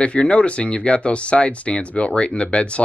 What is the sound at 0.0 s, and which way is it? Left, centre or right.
Speech, left.